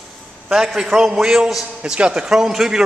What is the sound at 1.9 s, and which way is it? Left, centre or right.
Speech, centre.